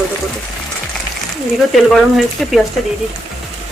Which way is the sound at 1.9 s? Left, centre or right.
Centre.